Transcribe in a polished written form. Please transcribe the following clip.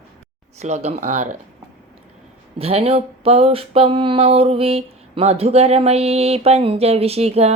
ശ്ലോകം 6. ധനുപൗഷ്പം മൗർവി മധുകരമയീ പഞ്ചവിശിഖ.